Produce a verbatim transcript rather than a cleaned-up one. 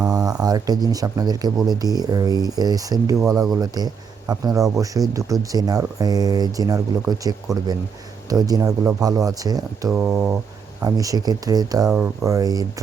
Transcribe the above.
আরেকটা জিনিস আপনাদেরকে বলে দিই, ওই এসএমডিওয়ালাগুলোতে আপনারা অবশ্যই দুটো জেনার জেনারগুলোকে চেক করবেন। তো জেনারগুলো ভালো আছে। তো আমি সেক্ষেত্রে তার ওই।